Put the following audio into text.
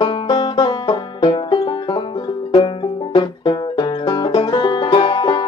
(no speech)